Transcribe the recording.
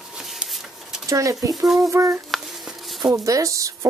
Turn the paper over. Fold this.